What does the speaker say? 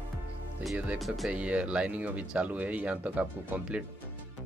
तो ये देख सकते हैं ये लाइनिंग अभी चालू है, यहाँ तक आपको कंप्लीट।